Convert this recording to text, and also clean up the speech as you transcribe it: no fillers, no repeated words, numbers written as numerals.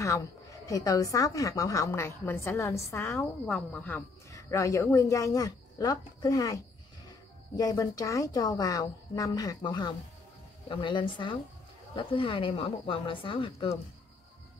Hồng thì từ 6 cái hạt màu hồng này mình sẽ lên 6 vòng màu hồng. Rồi giữ nguyên dây nha. Lớp thứ hai, dây bên trái cho vào 5 hạt màu hồng, vòng này lên 6. Lớp thứ hai này mỗi một vòng là 6 hạt cườm.